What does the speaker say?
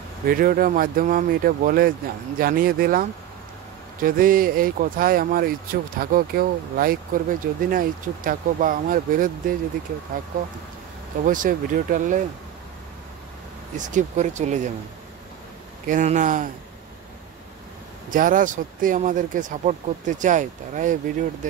ভিডিওটার মাধ্যমে আমি এটা বলে জানিয়ে দিলাম। যদি এই কথায় আমার ইচ্ছুক থাকো কেউ, লাইক করবে। যদি না ইচ্ছুক থাকো বা আমার বিরুদ্ধে যদি কেউ থাকো, অবশ্যই ভিডিওটা স্কিপ করে চলে যাবেন। কেননা যারা সত্যি আমাদেরকে সাপোর্ট করতে চায় তারাই এই ভিডিওটা।